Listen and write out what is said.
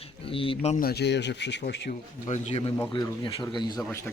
I mam nadzieję, że w przyszłości będziemy mogli również organizować tak.